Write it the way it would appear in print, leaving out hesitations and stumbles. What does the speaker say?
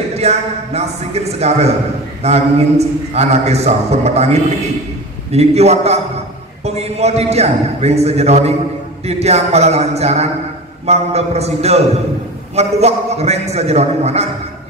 Titiang nasikin segara, nanging anake sampun matangi puniki. Niki wantah pangima titiang ring sajeroning titiang malalancaran mangda prasida ngetuek ring sajeroning manah.